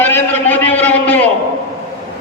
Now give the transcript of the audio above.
ನರೇಂದ್ರ ಮೋದಿಯವರ ಒಂದು.